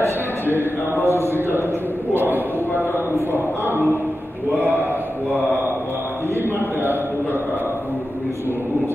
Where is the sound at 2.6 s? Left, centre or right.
Left.